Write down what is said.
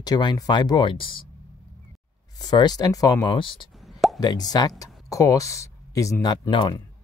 Uterine fibroids. First and foremost, the exact cause is not known.